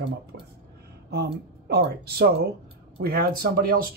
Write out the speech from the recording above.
Come up with. All right, so we had somebody else.